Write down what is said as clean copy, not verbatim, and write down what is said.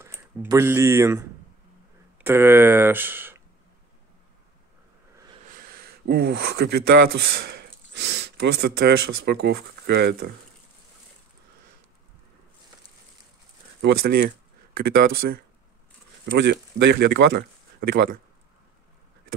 Блин. Трэш. Ух, капитатус. Просто трэш распаковка какая-то. Вот остальные капитатусы. Вроде доехали адекватно. Адекватно. Это